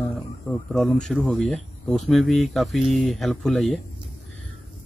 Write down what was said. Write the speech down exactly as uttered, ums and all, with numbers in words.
Problem शुरू हो गई है, तो उसमें भी काफ़ी हेल्पफुल है ये।